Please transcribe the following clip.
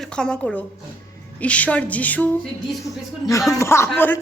ক্ষমা করো ঈশ্বর যিশু।